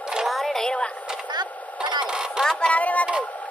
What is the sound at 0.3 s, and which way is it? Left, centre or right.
Music, centre.